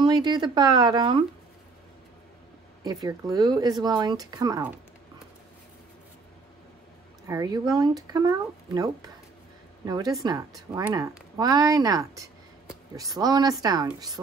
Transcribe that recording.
Only do the bottom if your glue is willing to come out. Are you willing to come out? Nope. No, it is not. Why not? Why not? You're slowing us down. You're